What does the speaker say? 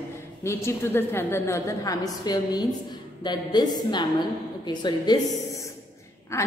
Native to the northern hemisphere means that this mammal, okay, sorry, this